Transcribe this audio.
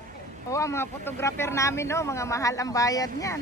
Oh, ang mga photographer namin, oh, mga mahal ang bayad niyan.